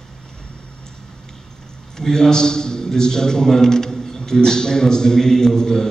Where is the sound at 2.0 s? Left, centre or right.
Centre.